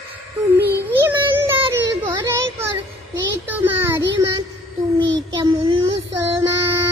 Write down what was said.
তুমি ইমানদারির বড়াই কর, নেই তোমার ইমান, তুমি কেমন মুসলমান?